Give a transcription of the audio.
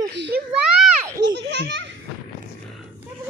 Cepat. Pergi sana.